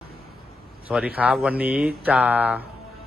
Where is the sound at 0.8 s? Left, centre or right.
Centre.